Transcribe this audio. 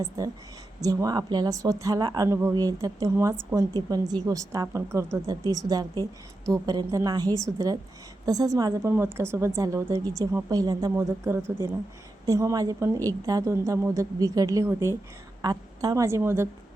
असतं. जेव्हा आपल्याला स्वतःला अनुभव येईल तर तेव्हाच कोणती पण जी गोष्ट आपण करतो तर ती सुधारते, तोपर्यंत नाही सुधरत. तसंच माझं पण मोदकासोबत झालं होतं की जेव्हा पहिल्यांदा मोदक करत होते ना, तेव्हा माझे पण एकदा दोनदा मोदक बिघडले होते. आत्ता माझे मोदक.